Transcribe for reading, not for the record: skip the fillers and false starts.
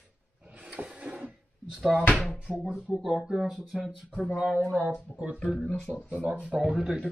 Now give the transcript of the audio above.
I starten af oktober, det kunne godt gøre, så tage til København og gå i byen og sådan. Det er nok en dårlig idé. Det.